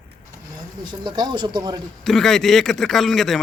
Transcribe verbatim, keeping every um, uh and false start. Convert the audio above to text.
मॅरिनेशनला काय हो शब्द मराठी? तुम्ही काय ते एकत्र कालून घेताय.